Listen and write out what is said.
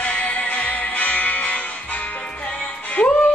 Woo!